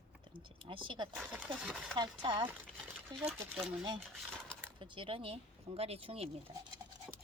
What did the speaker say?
또 이제 날씨가 따뜻해서 살짝 풀렸기 때문에 부지런히 분갈이 중입니다.